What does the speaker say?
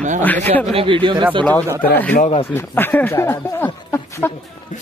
मैं हमेशा अपने वीडियो में तेरा ब्लॉग असली।